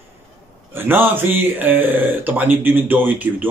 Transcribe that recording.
هنا في طبعا يبدي من دو ينتهي بدو.